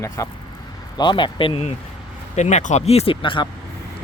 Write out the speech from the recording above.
นะครับ ล้อแม็กเป็นแม็กขอบ 20 นะครับ